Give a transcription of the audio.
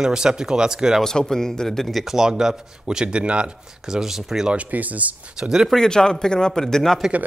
The receptacle, that's good. I was hoping that it didn't get clogged up, which it did not, because those are some pretty large pieces. So it did a pretty good job of picking them up, but it did not pick up